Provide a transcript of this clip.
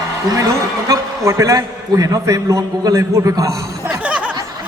กูไม่รู้ มันก็อวดไปเลย กูเห็นว่าเฟรมรวมกูก็เลยพูดไปก่อน